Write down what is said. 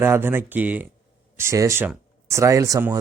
ആരാധനയ്ക്ക് ശേഷം ഇസ്രായേൽ സമൂഹ.